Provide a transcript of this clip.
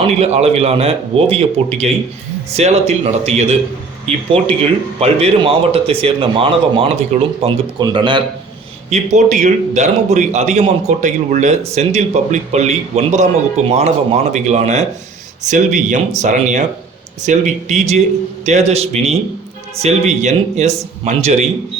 மாநில அளவிலான ஓவியப் போட்டியை சேலத்தில் நடத்தியது. இப்போட்டியில் பல்வேறு மாவட்டத்தை சேர்ந்த மாணவ மாணவிகளும் பங்கு கொண்டனர். இப்போட்டியில் தருமபுரி அதியமான் கோட்டையில் உள்ள செந்தில் பப்ளிக் பள்ளி 9ஆம் வகுப்பு மாணவ மாணவிகளான செல்வி எம் சரண்யா, செல்வி டிஜே தேஜஸ்வினி, செல்வி என்எஸ் மஞ்சரி,